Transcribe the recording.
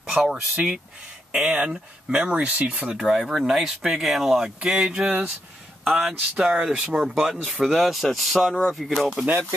Power seat and memory seat for the driver. Nice big analog gauges. OnStar, there's some more buttons for this. That's sunroof. You can open that.